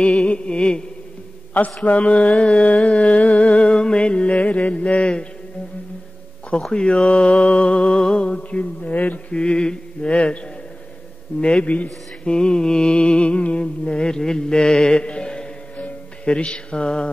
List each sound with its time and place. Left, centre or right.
0.0 s mantra: centre
1.9 s music: left
6.7 s music: centre
9.3 s music: centre
11.4 s a man's voice: left
12.4 s mantra: centre
15.7 s music: left